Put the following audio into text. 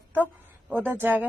তো ওদের জায়গা।